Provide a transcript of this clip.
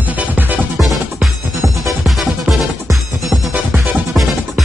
(no speech)